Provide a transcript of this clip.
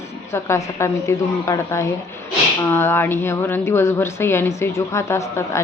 सकाळ सकाळ मी ते धुवून काढत आहे. आणि हे वरण दिवसभर सई आणि सेजू खात असतात.